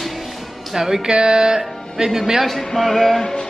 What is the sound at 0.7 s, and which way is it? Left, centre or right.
Speech, centre.